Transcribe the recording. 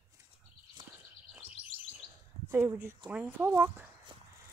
So we're just going for a walk.